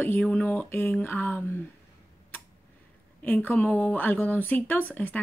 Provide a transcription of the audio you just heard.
Y uno en como algodoncitos. Están